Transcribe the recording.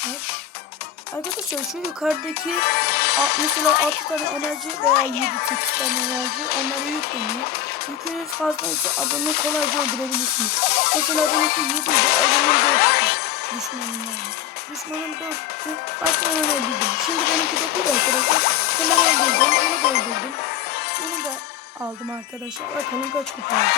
Arkadaşlar, şu yukarıdaki mesela 6 tane enerji veya 7-8 tane enerji, onları yükleniyor. Yükünüz fazlaysa adamı kolayca öldürebilirsiniz. Mesela benimki 7 idi, adamın 4'tü. Düşmanın yani. Düşmanın 4'tü. Bak, hemen öldürdüm. Şimdi benimki 9 arkadaşlar. Hemen öldürdüm. Onu da öldürdüm. Bunu da aldım arkadaşlar. Bakalım kaç kupa aldım.